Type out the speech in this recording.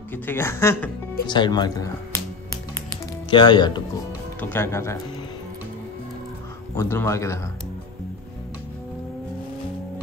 कितने गया? साइड मार के दिखा। क्या है यार टुक्कू, तो क्या कर रहा है? उधर मार के दिखा।